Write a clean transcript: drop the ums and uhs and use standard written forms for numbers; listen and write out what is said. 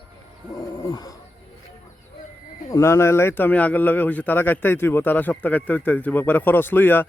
না না, এলাই তো আমি আগের লগে হয়েছে, তারা গাইতে দিতেইব, তারা সপ্তাহ গাইতে হইতে দিতেইব, একবারে খরচ লইয়া।